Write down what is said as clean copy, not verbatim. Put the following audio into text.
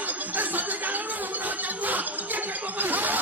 ไอ้สัตว์ด้วยกันแล้วเราจังหวะยังไงบอกว่า